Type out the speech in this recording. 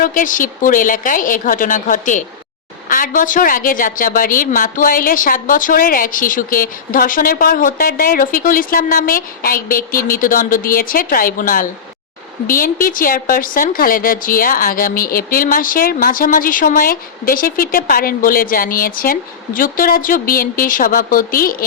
সড়কের শিবপুর এলাকায় এ ঘটনা ঘটে। ৮ বছর আগে যাত্রাবাড়ির মাতুয়াইলে ৭ বছরের এক শিশুকে ধর্ষণের পর হত্যার দায়ে রফিকুল ইসলাম নামে এক ব্যক্তির মৃত্যুদণ্ড দিয়েছে tribunal. BNP chairperson Khaleda Zia আগামী এপ্রিল মাসের মাঝামাঝি সময়ে দেশে ফিরতে পারেন বলে জানিয়েছেন যুক্তরাজ্য বিএনপির সভাপতি।